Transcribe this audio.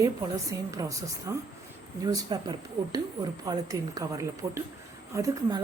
போல் same process தான். News paper போட்டு ஒரு பாலித்தீன் கவரில் போட்டு அதுக்கு மேலே.